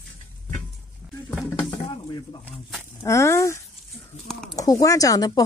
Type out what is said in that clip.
嗯，苦瓜长得不。